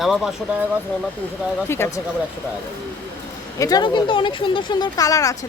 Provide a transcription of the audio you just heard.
আমার 500 টাকা গজ, ওনা 300 টাকা গজ, ঠিক আছে। কাপড় 100 টাকা গজ। এটারও কিন্তু অনেক সুন্দর সুন্দর কালার আছে।